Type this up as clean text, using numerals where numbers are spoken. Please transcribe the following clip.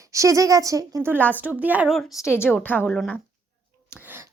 সেজে গেছে, কিন্তু লাস্ট অবধি আর ওর স্টেজে ওঠা হলো না।